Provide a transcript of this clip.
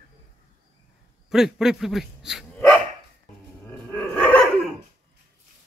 புடி புடி புடி புடி.